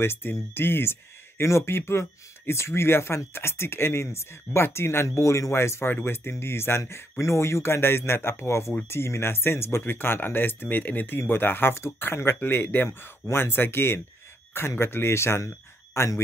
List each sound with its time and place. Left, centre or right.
0.0 s speech: left
1.4 s a man's voice: left